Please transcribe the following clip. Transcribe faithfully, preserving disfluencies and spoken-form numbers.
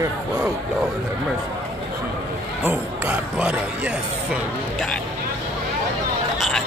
Whoa, Lord have mercy. Oh, God, butter. Yes, sir. God. God.